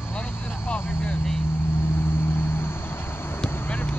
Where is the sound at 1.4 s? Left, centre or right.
Left.